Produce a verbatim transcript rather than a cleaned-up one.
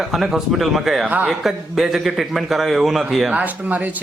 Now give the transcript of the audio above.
અનેક હોસ્પિટલમાં ગયા, હા. એક જ બે જગ્યાએ ટ્રીટમેન્ટ કરાવી એવું નથી એમ. લાસ્ટ મારી.